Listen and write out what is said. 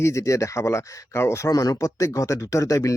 যেতিয়া দেখা পালা গাঁৱৰ ওচৰৰ মানুহ প্ৰত্যেক ঘৰতে দুটা দুটা বিল্ডিং।